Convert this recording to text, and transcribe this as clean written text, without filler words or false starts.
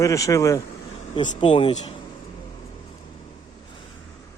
Вирішили исполнить.